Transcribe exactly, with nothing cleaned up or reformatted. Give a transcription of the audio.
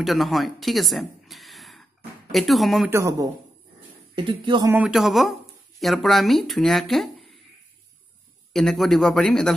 নহয়, ঠিক আছে। এইটো সমমিত হ'ব। এইটো কিয় সমমিত হ'ব? ইয়াৰ পৰা আমি ধুনীয়াকৈ এনেকৈ দিব পাৰিম এডাল।